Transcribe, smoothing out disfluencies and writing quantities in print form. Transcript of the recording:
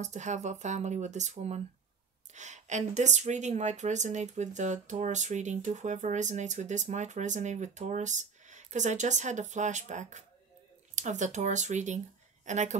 To have a family with this woman. And this reading might resonate with the Taurus reading too. Whoever resonates with this might resonate with Taurus. Because I just had a flashback of the Taurus reading and I